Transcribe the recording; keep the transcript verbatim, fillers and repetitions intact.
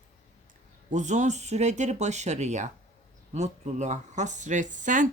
Uzun süredir başarıya, mutluluğa hasretsen.